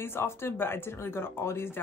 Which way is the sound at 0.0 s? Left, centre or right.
Left.